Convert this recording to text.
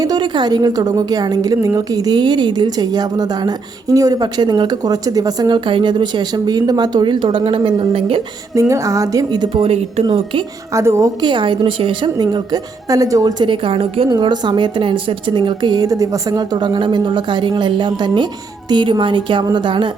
ഏതൊരു കാര്യങ്ങൾ തുടങ്ങുകയാണെങ്കിലും നിങ്ങൾക്ക് ഇതേ രീതിയിൽ ചെയ്യാവുന്നതാണ്. ഇനി ഒരു പക്ഷേ നിങ്ങൾക്ക് കുറച്ച് ദിവസങ്ങൾ കഴിഞ്ഞതിനു ശേഷം വീണ്ടും ആ തൊഴിൽ തുടങ്ങണമെന്നുണ്ടെങ്കിൽ നിങ്ങൾ ആദ്യം ഇതുപോലെ ഇട്ട് നോക്കി അത് ഓക്കെ ആയതിനു ശേഷം നിങ്ങൾക്ക് നല്ല ജ്യോത്സ്യരെ കാണുകയോ നിങ്ങളുടെ സമയത്തിനനുസരിച്ച് നിങ്ങൾക്ക് ഏത് ദിവസങ്ങൾ തുടങ്ങണമെന്നുള്ള കാര്യങ്ങളെല്ലാം തന്നെ തീരുമാനിക്കാവുന്നതാണ്.